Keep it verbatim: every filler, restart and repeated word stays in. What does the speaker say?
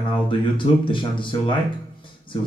Canal do YouTube, deixando o seu like. Se